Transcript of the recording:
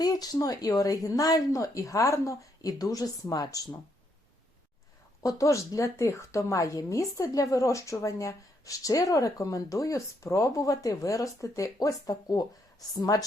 І оригінально, і гарно, і дуже смачно. Отож, для тих, хто має місце для вирощування, щиро рекомендую спробувати виростити ось таку смачну.